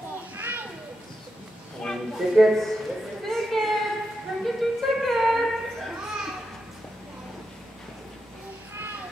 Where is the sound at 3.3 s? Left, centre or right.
Centre.